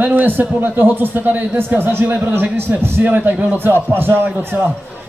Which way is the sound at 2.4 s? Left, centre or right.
Right.